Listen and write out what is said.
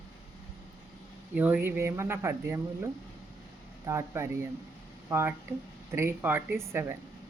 యోగి వేమన పద్యములు తాత్పర్యం, పార్ట్ 347.